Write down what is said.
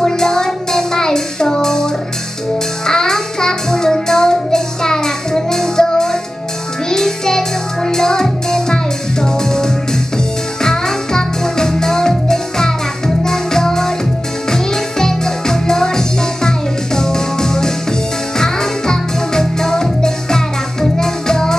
Culori mi-e mai ușor. Am capul în nor de seara până în zori, visez în culori mi-e mai ușor. Am capul în nor de seara până în zori, visez în culori mi-e mai ușor. Am capul în nor de seara până în zori.